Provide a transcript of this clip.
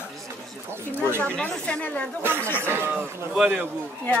Binnaz ablanın senelerde komşusu. Var ya bu. Ya.